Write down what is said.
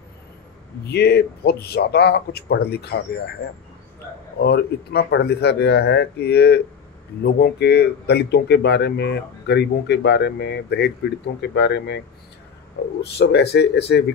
ये बहुत ज़्यादा कुछ पढ़ लिखा गया है और इतना पढ़ लिखा गया है कि ये लोगों के, दलितों के बारे में, गरीबों के बारे में, दहेज पीड़ितों के बारे में सब ऐसे ऐसे।